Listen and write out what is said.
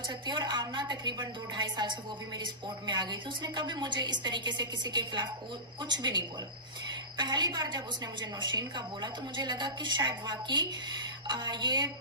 सकती है। और आमना तकरीबन 2-2.5 साल से वो भी मेरी सपोर्ट में आ गई थी। उसने कभी मुझे इस तरीके से किसी के खिलाफ कुछ भी नहीं बोला। पहली बार जब उसने मुझे नौशीन का बोला तो मुझे लगा कि शायद वाकई ये।